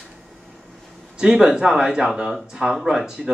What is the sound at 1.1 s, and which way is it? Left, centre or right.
Speech, centre.